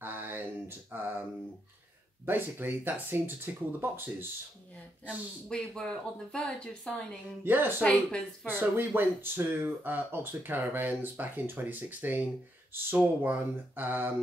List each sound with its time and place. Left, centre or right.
0.0 s mantra: right
2.2 s speech: right
5.0 s speech: centre
7.4 s speech: right
7.8 s speech: centre
8.5 s speech: right